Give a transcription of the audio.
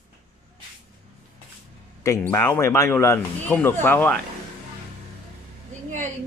Cảnh báo mày bao nhiêu lần không được phá hoại.